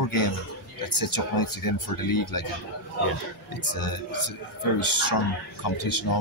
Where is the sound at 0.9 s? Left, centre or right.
Left.